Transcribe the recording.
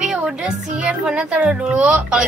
Ya udah sih, handphonenya taruh dulu. Kalau